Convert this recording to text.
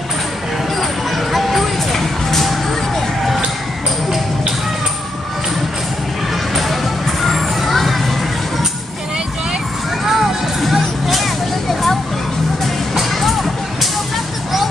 Dude, I'm doing it. Doing it. Can I drive? No, you can't. You should help me. No, you have to go.